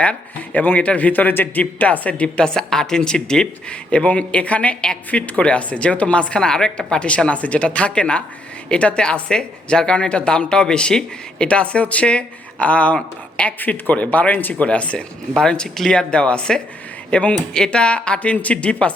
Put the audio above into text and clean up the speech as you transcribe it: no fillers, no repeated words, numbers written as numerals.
এবং এটার ভিতরে যে ডিপটা আছে, ডিপটা আছে 8 ইঞ্চি ডিপ এবং এখানে 1 ফিট করে আছে। যেহেতু মাঝখানে আরও একটা পার্টিশন আছে যেটা থাকে না, এটাতে আছে, যার কারণে এটা দামটাও বেশি। এটা আছে হচ্ছে 1 ফিট করে 12 ইঞ্চি করে আছে, 12 ইঞ্চি ক্লিয়ার দেওয়া আছে এবং এটা 8 ইঞ্চি ডিপ আছে।